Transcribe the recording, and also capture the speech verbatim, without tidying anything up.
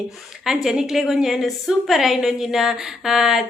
ಅಂಚ ನಿಕ್ಲೆಗ್ ಒಂಜಿ ಸೂಪರ್ ಆಯಿನೊಂಜಿನ.